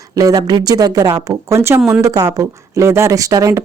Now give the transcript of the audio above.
లేదా బ్రిడ్జి దగ్గర ఆపు, కొంచెం ముందు కాపు, లేదా రెస్టారెంట్.